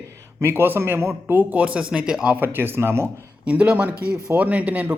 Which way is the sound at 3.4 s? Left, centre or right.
Centre.